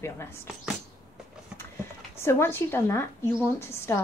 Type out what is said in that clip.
Be honest. So once you've done that, you want to start.